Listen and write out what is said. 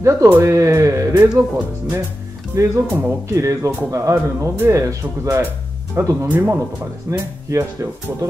で、あと、冷蔵庫ですね。冷蔵庫も大きい冷蔵庫があるので、食材、あと飲み物とかですね、冷やしておくこと。